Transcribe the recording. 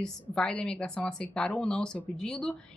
Vai da imigração aceitar ou não o seu pedido.